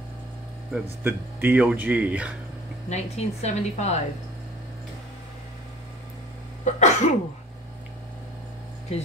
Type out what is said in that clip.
That's the DOG. 1975. Because